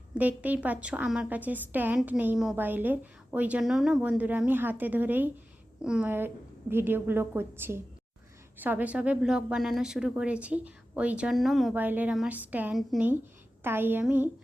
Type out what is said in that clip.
দেখতেই পাচ্ছ আমার কাছে স্ট্যান্ড নেই মোবাইলের, ওই জন্য না বন্ধুরা আমি হাতে ধরেই ভিডিওগুলো করছি। সবে সবে ভ্লগ বানানো শুরু করেছি, ওই জন্য মোবাইলের আমার স্ট্যান্ড নেই, তাই আমি।